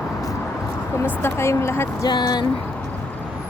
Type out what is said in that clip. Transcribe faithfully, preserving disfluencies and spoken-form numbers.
Kumusta kayong lahat dyan?